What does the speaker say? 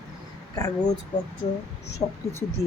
কাগজপত্র সব কিছু দিয়ে।